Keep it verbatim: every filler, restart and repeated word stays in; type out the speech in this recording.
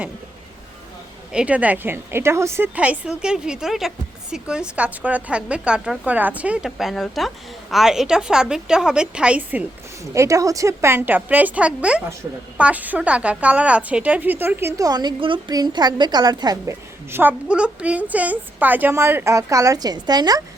এটা দেখেন, এটা হচ্ছে থাই সিল্কের ভিতরে, এটা সিকোয়েন্স কাজ করা থাকবে, কাটার করা আছে এটা প্যানেলটা। আর এটা ফ্যাব্রিকটা হবে থাই সিল্ক। এটা হচ্ছে প্যান্টটা, প্রাইস থাকবে পাঁচশো টাকা। পাঁচশো টাকা। কালার আছে এটার ভিতর কিন্তু অনেকগুলো প্রিন্ট থাকবে, কালার থাকবে, সবগুলো প্রিন্ট চেঞ্জ, পায়জামার কালার চেঞ্জ, তাই না?